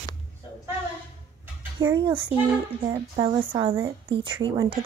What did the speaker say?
So Bella. Here you'll see that Bella saw that the treat went to